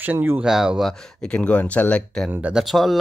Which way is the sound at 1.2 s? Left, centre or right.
Centre.